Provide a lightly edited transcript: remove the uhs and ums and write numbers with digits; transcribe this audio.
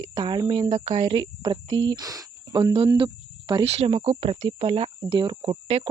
ತಾಳ್ಮೆಯಿಂದ ಕಾಯಿರಿ. ಪ್ರತಿ ಒಂದೊಂದು ಪರಿಶ್ರಮಕ್ಕೂ ಪ್ರತಿಫಲ ದೇವ್ರು ಕೊಟ್ಟೇ.